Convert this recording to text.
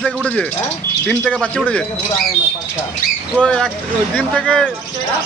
থেকে উঠেছে, ডিম থেকে বাচ্চা উঠেছে। তো এক ডিম থেকে।